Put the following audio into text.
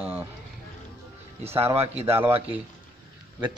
ఈ సార్వాకి దాల్వాకి.